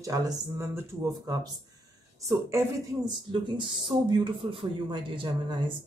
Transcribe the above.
Chalices and then the Two of Cups. So everything's looking so beautiful for you, my dear Geminis.